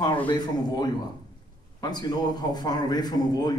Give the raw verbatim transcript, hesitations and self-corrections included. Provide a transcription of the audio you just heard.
Far away from a wall you are. Once you know how far away from a wall